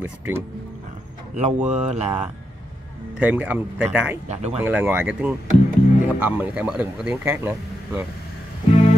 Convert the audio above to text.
String. Lower là thêm cái âm tay trái. Dạ đúng rồi. Nghĩa là ngoài cái tiếng hợp âm mình có thể mở được một cái tiếng khác nữa. Nè.